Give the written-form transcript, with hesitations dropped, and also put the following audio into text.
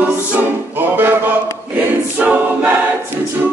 Sum. Ɔbɛba. Nsoromma tutu.